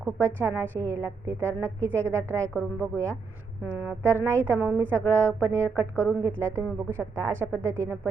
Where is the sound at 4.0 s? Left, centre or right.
Right.